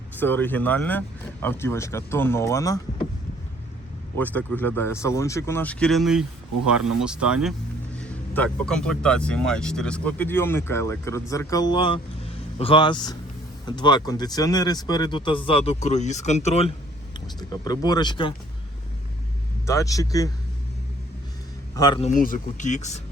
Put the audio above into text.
Все оригінальне, автівочка тонована. Ось так виглядає салончик у нас шкіряний, у гарному стані. Так, по комплектації має 4 склопідйомника, електродзеркала, газ, два кондиціонери спереду та ззаду, круїз-контроль. Ось така приборочка, датчики, гарну музику Kicks.